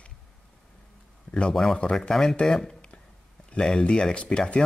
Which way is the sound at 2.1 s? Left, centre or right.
Centre.